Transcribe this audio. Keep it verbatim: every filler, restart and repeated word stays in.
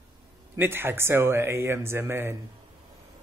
نضحك سوا أيام زمان.